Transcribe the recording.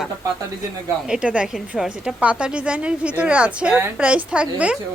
পাতা ডিজাইনের গাউন। এটা দেখেন ভিউয়ার্স, এটা পাতা ডিজাইনের ভিতরে আছে, প্রাইস থাকবে।